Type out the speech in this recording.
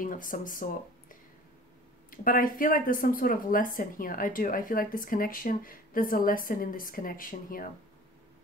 Of some sort. But I feel like there's some sort of lesson here. I do. I feel like this connection, there's a lesson in this connection here.